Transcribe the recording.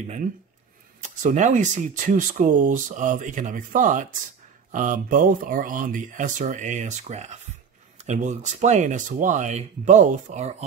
So now we see two schools of economic thought. Both are on the SRAS graph. And we'll explain as to why both are